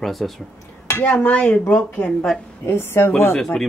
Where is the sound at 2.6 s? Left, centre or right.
Left.